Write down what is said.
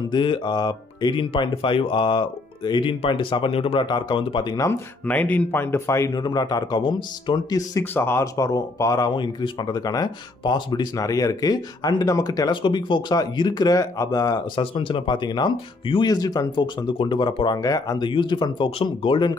வந்து 18.5, 18.7 நியூட்டன் டார்க்கை வந்து பார்த்தீங்கன்னா 19.5 நியூட்டன் டார்க்காவும் 26 ஹார்ஸ் பவராகவும் இன்க்ரீஸ் பண்ணுறதுக்கான பாசிபிலிட்டிஸ் நிறைய இருக்குது. அண்ட் நமக்கு டெலஸ்கோபிக் ஃபோக்ஸாக இருக்கிற சஸ்பென்ஷனை பார்த்தீங்கன்னா யூஎஸ்டி ஃப்ரண்ட் ஃபோக்ஸ் வந்து கொண்டு வர போகிறாங்க. அந்த யூஎஸ்டி ஃப்ரண்ட் ஃபோக்ஸும் கோல்டன்.